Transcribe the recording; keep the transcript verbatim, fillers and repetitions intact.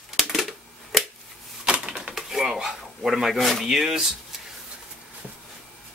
Whoa, what am I going to use?